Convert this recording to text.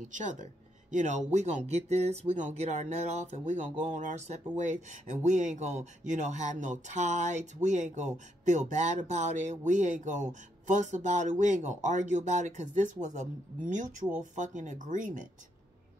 Each other. You know, we gonna get this, we gonna get our nut off, and we gonna go on our separate ways, and we ain't gonna, you know, have no ties. We ain't gonna feel bad about it. We ain't gonna fuss about it. We ain't gonna argue about it, because this was a mutual fucking agreement.